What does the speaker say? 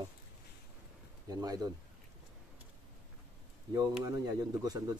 Yan mga idol. Yung ano niya, yung dugos andun.